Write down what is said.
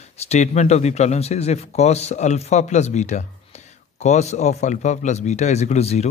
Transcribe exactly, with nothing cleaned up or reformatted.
Statement of the problem says if cos alpha plus beta, cos of alpha plus beta is equal to zero.